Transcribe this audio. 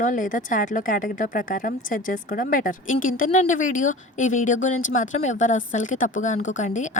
లేదా చాట్లో కేటగిరీలో ప్రకారం సెట్ చేసుకోవడం బెటర్. ఇంకింతేనండి వీడియో. ఈ వీడియో గురించి మాత్రం ఎవ్వరు అస్సలకి తప్పుగా అనుకోకండి.